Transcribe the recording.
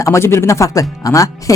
Amacı birbirinden farklı ama.